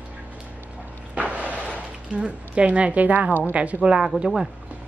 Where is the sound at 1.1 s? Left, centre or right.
Right.